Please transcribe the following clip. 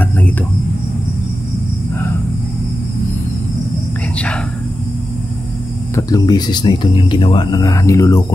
Ng ito. Ayan siya. Tatlong beses na ito niyang ginawa na nga niloloko.